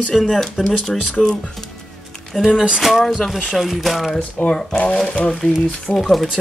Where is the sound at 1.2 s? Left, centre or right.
Left.